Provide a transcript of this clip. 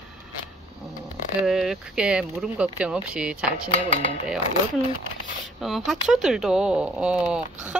별 크게 무름 걱정 없이 잘 지내고 있는데요. 요런 화초들도 큰